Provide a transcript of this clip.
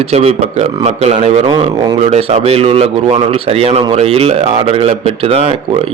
திருச்சபை மக்கள் அனைவரும் உங்களுடைய சபையில் உள்ள குருவானவர்கள் சரியான முறையில் ஆர்டர்களை பெற்று தான்.